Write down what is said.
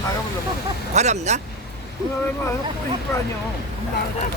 나가보려고. 바람나? 그 사람은 아주 꼬실 거 아니야. 그럼 나는.